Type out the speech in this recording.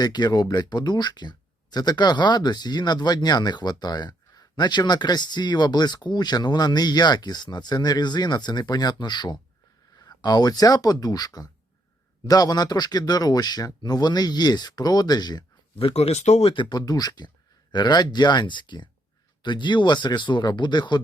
Які роблять подушки, це така гадость, її на 2 дня не хватає. Наче вона красива, блискуча, але вона неякісна, це не резина, це непонятно що. А оця подушка, да, вона трошки дорожча, але вони є в продажі. Використовуйте подушки радянські. Тоді у вас ресора буде ходити.